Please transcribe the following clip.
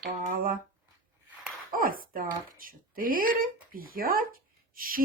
Впала. Ось так. 4, 5, 6.